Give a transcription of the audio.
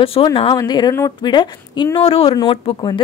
so நான் வந்து எவர்நோட் விட இன்னொரு ஒரு நோட் புக் வந்து